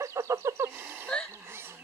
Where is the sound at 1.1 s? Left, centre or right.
Centre.